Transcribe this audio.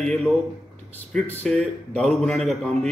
ये लोग स्प्रिट से दारू बनाने का काम भी।